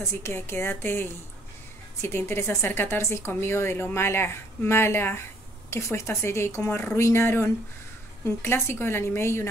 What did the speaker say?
Así que quédate y si te interesa hacer catarsis conmigo de lo mala, mala que fue esta serie y cómo arruinaron un clásico del anime y una